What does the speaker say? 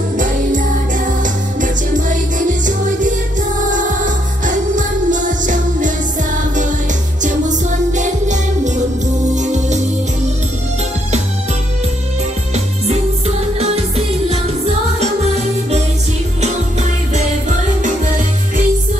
Bay la đà, mặt trời mây cùng như trôi thiết tha, ánh mắt mơ trong nơi xa vời, chờ mùa xuân đến đem nguồn vui. Rừng xuân ơi xin lặng gió heo mây, để chim muông quay về với muôn cây.